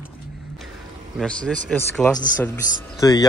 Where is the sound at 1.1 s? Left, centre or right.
Centre.